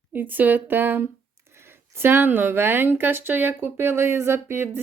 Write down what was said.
І цвете. Ця новенька, що я купила її за 50.